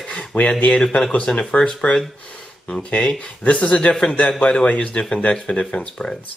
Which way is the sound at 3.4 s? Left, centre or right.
Left.